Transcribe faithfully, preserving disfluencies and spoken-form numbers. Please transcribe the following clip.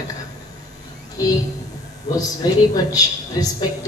He was very much respected.